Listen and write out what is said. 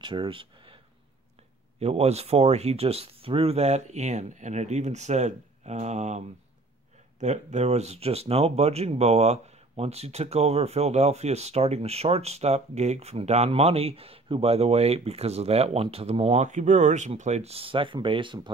It was for, he just threw that in, and it even said there was just no budging Bowa once he took over Philadelphia's starting shortstop gig from Don Money, who, by the way, because of that, went to the Milwaukee Brewers and played second base and played.